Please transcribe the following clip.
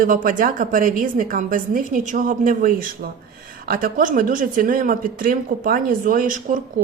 Подяка перевізникам, без них нічого б не вийшло. А також ми дуже цінуємо підтримку пані Зої Шкурко.